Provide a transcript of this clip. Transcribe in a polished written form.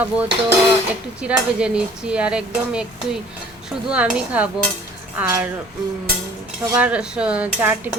খাবো, তো একটু চিড়া ভেজে নিচ্ছি, আর একদম একটুই শুধু আমি খাবো। আর সবার চা টিফিন।